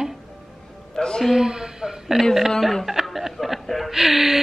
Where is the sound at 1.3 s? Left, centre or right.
Right.